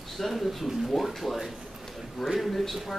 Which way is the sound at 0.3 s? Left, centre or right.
Centre.